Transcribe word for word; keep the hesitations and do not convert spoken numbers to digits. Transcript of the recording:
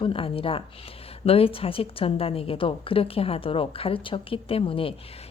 뿐 아니라 너희 자식 전단에게도 그렇게 하도록 가르쳤기 때문에.